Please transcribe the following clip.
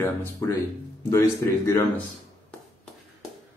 Gramas por aí, 2, 3 gramas.